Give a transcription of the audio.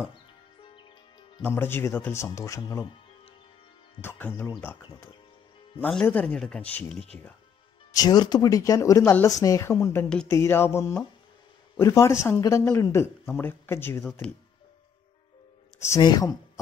നമ്മുടെ ജീവിതത്തിൽ സന്തോഷങ്ങളും ദുഃഖങ്ങളും ഉണ്ടാക്കുന്നത്. നല്ലത് തിരഞ്ഞെടുക്കാൻ ശീലിക്കുക. ചേർത്ത് പിടിക്കാൻ ഒരു നല്ല സ്നേഹമുണ്ടെങ്കിൽ തീരാവുന്ന ഒരുപാട് സങ്കടങ്ങളുണ്ട് നമ്മുടെയൊക്കെ ജീവിതത്തിൽ. സ്നേഹം.